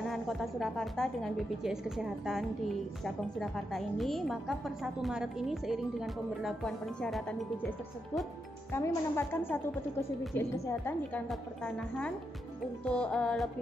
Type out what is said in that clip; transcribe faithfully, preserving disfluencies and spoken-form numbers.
Kota Surakarta dengan B P J S Kesehatan di cabang Surakarta ini, maka per satu Maret ini seiring dengan pemberlakuan persyaratan B P J S tersebut, kami menempatkan satu petugas B P J S Hmm. Kesehatan di kantor pertanahan untuk uh, lebih